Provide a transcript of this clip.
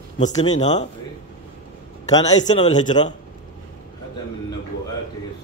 مسلمين ها؟ كان أي سنة من الهجرة؟ هذا من نبوءاته.